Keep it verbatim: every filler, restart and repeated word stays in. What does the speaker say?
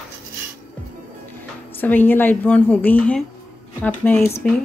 सवैयाँ light brown हो गई हैं। अब मैं इसमें।